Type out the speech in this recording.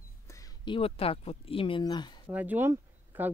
И вот так вот именно кладем, как